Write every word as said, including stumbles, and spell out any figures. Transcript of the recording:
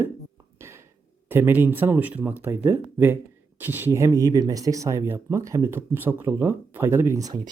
Temeli insan oluşturmaktaydı ve kişiyi hem iyi bir meslek sahibi yapmak hem de toplumsal kurallara faydalı bir insan yetiştirmek.